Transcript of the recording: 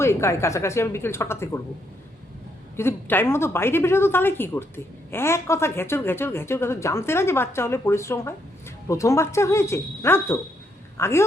কাছাকাছি আমি বিকেল 6টাতে করবো। যদি টাইম মতো বাইরে বেরোতো তাহলে কী করতে? এক কথা ঘেঁচর ঘেঁচর ঘেঁচর ঘেঁচর, জানতে না যে বাচ্চা হলে পরিশ্রম হয়। প্রথম বাচ্চা হয়েছে না তো, আগেও।